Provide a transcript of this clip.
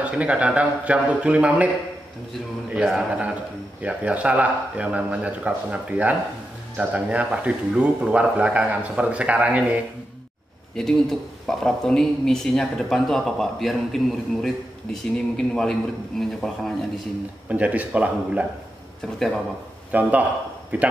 Sini kadang-kadang jam 7.05 menit. Jam 7.05 menit. Iya, kadang-kadang ya biasalah yang namanya juga pengabdian, datangnya pasti dulu, keluar belakangan seperti sekarang ini. Jadi untuk Pak Prapto nih misinya ke depan tuh apa Pak? Biar mungkin murid-murid di sini, mungkin wali murid menyekolahkan anaknya di sini. Menjadi sekolah unggulan. Seperti apa Pak? Contoh bidang